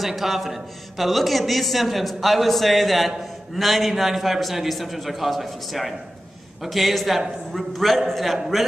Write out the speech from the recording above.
Confident. But looking at these symptoms, I would say that 90-95% of these symptoms are caused by Fusarium. Okay, is that red.